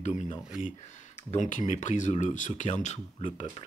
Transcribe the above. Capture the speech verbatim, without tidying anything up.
Dominants. Et donc ils méprisent le, ce qui est en dessous, le peuple.